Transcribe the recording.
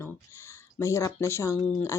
Mahirap na siyang.